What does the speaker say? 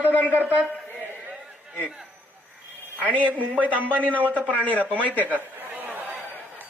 मतदान करतात? एक. आणि एक मुंबईत अंबानी नावाचा प्राणी राहतो, माहितीये का?